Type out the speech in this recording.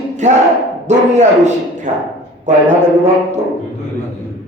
শিক্ষা, দুনিয়াবি শিক্ষা কয় ভাগে বিভক্ত?